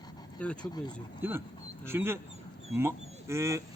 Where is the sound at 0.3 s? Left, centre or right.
Centre.